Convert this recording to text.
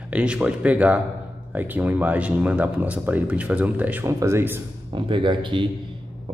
A gente pode pegar aqui uma imagem e mandar para o nosso aparelho para a gente fazer um teste. Vamos fazer isso? Vamos pegar aqui.